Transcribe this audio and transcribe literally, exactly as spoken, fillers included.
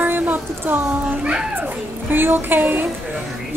Sorry about the dog. Are you okay?